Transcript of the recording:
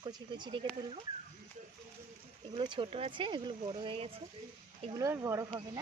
কচি কচি দেখে তুলবো। এগুলো ছোট আছে, এগুলো বড় হয়ে গেছে, এগুলো আর বড় হবে না।